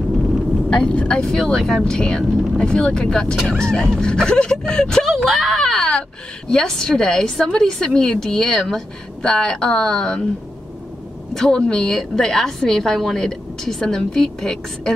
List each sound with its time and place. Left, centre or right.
0.7 s a woman's voice: centre
5.0 s a woman's voice: centre
11.3 s a woman's voice: centre